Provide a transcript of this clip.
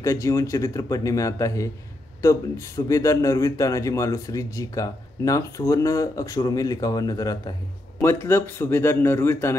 का जीवन चरित्र पढ़ने में आता है, तब सूबेदार नरवीर तानाजी मालुसरे जी का नाम सुवर्ण अक्षरों में लिखा हुआ नजर आता है। मतलब सूबेदार नरवीर तानाजी।